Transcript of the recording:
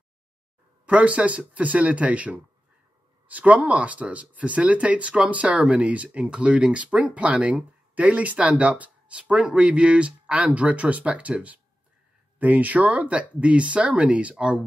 Process facilitation. ScrumMasters facilitate Scrum ceremonies, including sprint planning, daily stand-ups, sprint reviews, and retrospectives. They ensure that these ceremonies are